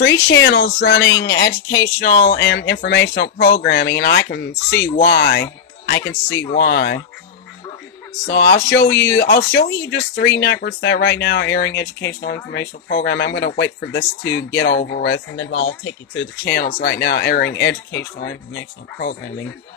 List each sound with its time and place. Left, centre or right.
0.0 s speech: left
8.3 s speech: left